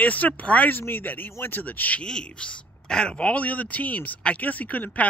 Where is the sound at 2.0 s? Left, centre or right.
Centre.